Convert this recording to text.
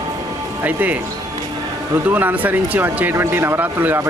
అయితే ఋతువును అనుసరించి వచ్చేటువంటి నవరాత్రులు కాబట్టి.